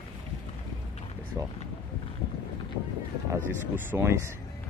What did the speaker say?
Pessoal, as excursões.